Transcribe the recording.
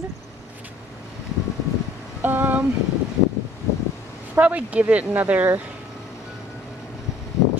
Probably give it another